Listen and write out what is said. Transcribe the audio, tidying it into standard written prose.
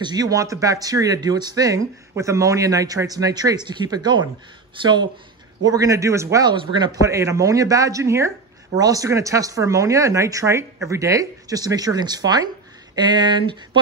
Because you want the bacteria to do its thing with ammonia, nitrites, and nitrates to keep it going. So what we're going to do as well is we're going to put an ammonia badge in here. We're also going to test for ammonia and nitrite every day just to make sure everything's fine. But